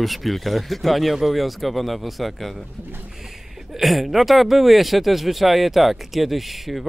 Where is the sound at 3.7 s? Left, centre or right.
Centre.